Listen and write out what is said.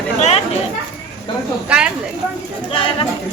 काय आणलंय?